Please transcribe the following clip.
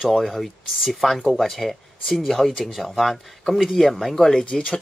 再去攝翻高架車，先至可以正常翻。咁呢啲嘢唔係應該你自己出。